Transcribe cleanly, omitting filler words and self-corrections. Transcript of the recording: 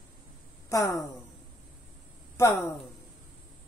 パン、パン。